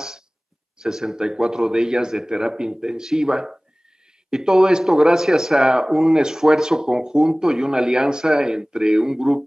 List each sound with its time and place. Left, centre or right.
0.7 s a man's voice: centre